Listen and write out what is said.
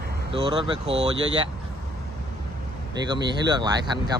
ดูรถแมคโครเยอะแยะ นี่ก็มีให้เลือกหลายคันครับ